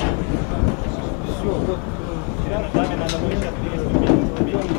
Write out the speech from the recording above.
Все, вот. Ногами надо будет сейчас переступить.